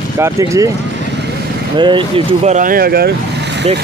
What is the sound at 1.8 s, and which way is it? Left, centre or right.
Speech, right.